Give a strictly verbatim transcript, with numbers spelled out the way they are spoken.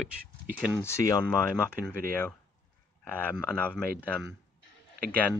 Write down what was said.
Which you can see on my mapping video, um, and I've made them again.